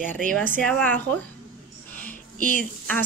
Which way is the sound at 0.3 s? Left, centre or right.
Centre.